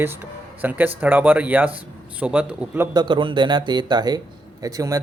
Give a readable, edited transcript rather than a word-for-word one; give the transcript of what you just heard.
List संकेतस्थळावर यासोबत उपलब्ध करून देण्यात येत आहे. याची उमेद.